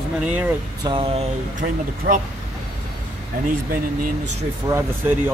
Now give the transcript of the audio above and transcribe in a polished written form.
Here at Cream of the Crop, and he's been in the industry for over 30